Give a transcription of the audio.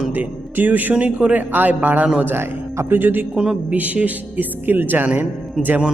দিন। টিউশনি করে আয় বাড়ানো যায়। আপনি যদি কোনো বিশেষ স্কিল জানেন, যেমন